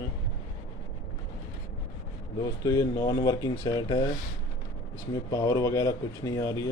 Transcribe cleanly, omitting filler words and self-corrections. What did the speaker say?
दोस्तों ये non working set है, इसमें पावर वगैरह कुछ नहीं आ रही है।